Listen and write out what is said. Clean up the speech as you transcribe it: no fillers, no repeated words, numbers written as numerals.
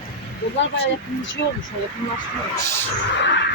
Yollar bayağı yakın şey olmuş, yakınlaşmış.